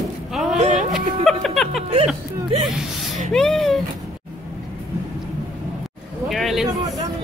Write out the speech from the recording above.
Oh. Girl is.